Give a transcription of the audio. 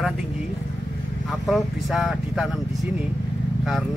Tinggi, apel bisa ditanam di sini karena